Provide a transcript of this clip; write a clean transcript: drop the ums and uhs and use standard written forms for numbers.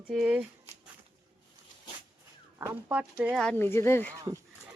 যে আম পাড়তে আর নিজেদের।